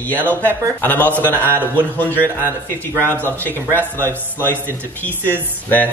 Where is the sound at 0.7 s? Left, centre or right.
Left.